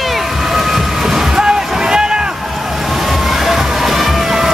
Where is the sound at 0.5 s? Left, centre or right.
Centre.